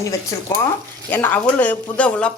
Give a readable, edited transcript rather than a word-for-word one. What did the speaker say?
வச்சுருக்கோம். ஏன்னா அவள் புது அவலாக.